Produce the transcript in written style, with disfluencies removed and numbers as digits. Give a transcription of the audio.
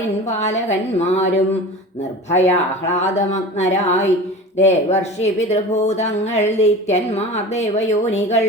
പാലകന്മാരും നിർഭയാഹ്ലാദമഗ്നരായി ദേവർഷി പിതൃഭൂതങ്ങൾ ദൈത്യന്മാർ ദേവയോനികൾ.